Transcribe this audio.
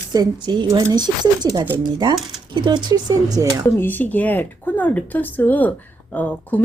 6cm, 이 아이는 10cm가 됩니다. 키도 7cm예요. 지금 이 시기에 코노립토스 구매.